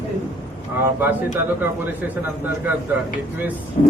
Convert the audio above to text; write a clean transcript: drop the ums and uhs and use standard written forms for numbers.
बार्शी तालुका police station अंतर्गत 21.